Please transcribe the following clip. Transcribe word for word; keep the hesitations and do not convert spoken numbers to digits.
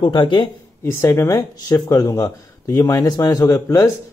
को उठा के इस साइड में मैं शिफ्ट कर दूंगा, तो ये माइनस माइनस हो गया प्लस।